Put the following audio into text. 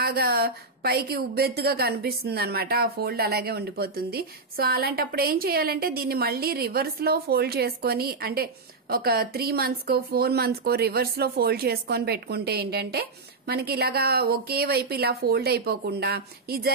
బాగా పైకి ఉబ్బెత్తుగా కనిపిస్తుంది అనమాట. ఆ ఫోల్డ్ అలాగే ఉండిపోతుంది. సో అలాంటప్పుడు ఏం చేయాలంటే దీన్ని మళ్ళీ రివర్స్ లో ఫోల్డ్ చేసుకొని, అంటే ఒక 3 మంత్స్ కో 4 మంత్స్ కో రివర్స్ లో ఫోల్డ్ చేసుకొని పెట్టుకుంటే ఏంటంటే మనకి ఇలాగా ఒకే వైపు ఇలా ఫోల్డ్ అయిపోకుండా ఈ